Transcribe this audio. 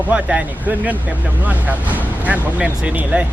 พอใจนี่คืนเงินเต็มจำนวนครับงานผมเน้นซื้อนี่เลย